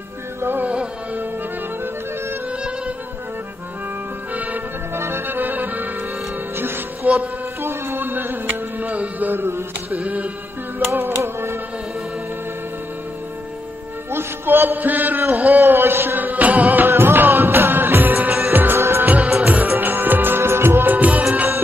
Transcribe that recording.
पिलाया, जिसको तुमने नजर से पिलाया, उसको फिर होश आया नहीं।